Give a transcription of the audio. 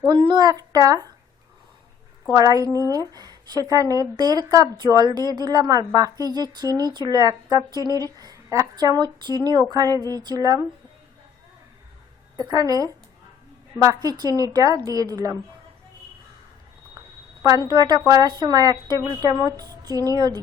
অন্য একটা কড়াই নিয়ে সেখানে 1.5 কাপ জল দিয়ে দিলাম, আর বাকি যে চিনি ছিল 1 কাপ চিনির 1 চামচ চিনি ওখানে দিয়েছিলাম, এখানে বাকি চিনিটা দিয়ে দিলাম। পান্তুয়াটা করার সময় 1 টেবিল চামচ চিনিও।